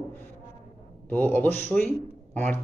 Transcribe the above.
তো অবশ্যই আমার।